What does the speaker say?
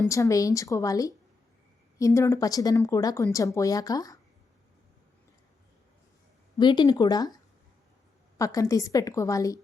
కొంచెం వేయించుకోవాలి. ఇందులోని పచ్చిదనం కూడా కొంచెం పోయాక వీటిని కూడా పక్కన తీసి పెట్టుకోవాలి.